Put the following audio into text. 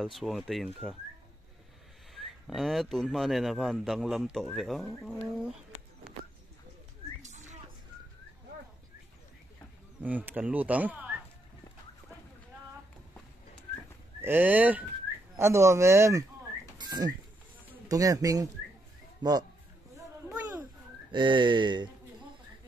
Chuang te in kha tun hma nen a van danglam tawh ve a. Kan lut ang. A nuam em. Tunge hming maw?